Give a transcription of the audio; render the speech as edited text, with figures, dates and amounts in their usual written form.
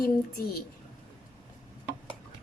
กิมจิ